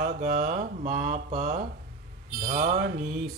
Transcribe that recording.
गा मा पा धा नी।